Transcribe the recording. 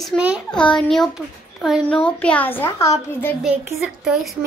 इसमें नो प्याज है, आप इधर देख ही सकते हो। इसमें।